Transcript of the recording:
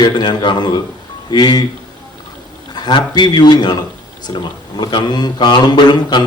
ആയിട്ട് ഞാൻ കാണുന്നത് ഈ ഹാപ്പി വ്യൂയിങ് ആണ് സിനിമ. നമ്മൾ കാണുമ്പോഴും.